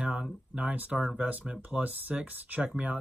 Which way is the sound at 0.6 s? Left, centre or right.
Right.